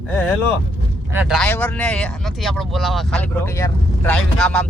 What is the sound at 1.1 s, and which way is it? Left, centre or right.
Speech, centre.